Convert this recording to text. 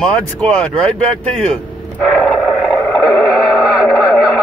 Mod Squad, right back to you.